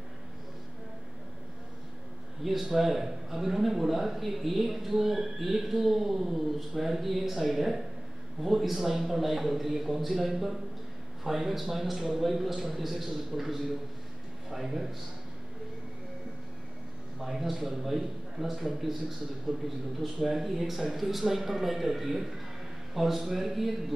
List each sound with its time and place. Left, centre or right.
2.6 s a man's voice: centre
17.2 s a man's voice: centre
19.5 s a man's voice: right
20.2 s a man's voice: centre